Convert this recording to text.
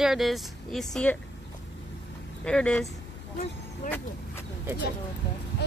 There it is. You see it? There it is. Where is it? It's